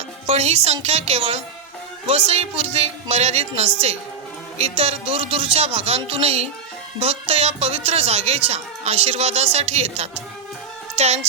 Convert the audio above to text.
पण ही संख्या केवळ वसईपुरती मर्यादित नसते. इतर दूरदूरच्या भागांतूनही भक्त या पवित्र जागेच्या आशीर्वादासाठी येतात. त्यांच्या.